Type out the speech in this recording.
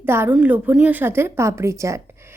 দারুণ লোভনীয় স্বাদের পাপড়ি চাট।